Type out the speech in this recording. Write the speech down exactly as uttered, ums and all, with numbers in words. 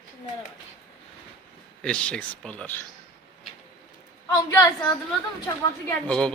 Şunlara bak. Eşek sıpalar. Amca, sen hatırladın mı? Çakmaklı gelmiş. Baba.